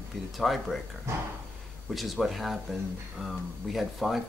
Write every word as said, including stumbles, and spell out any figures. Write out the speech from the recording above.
Be the tiebreaker, which is what happened. Um, we had five.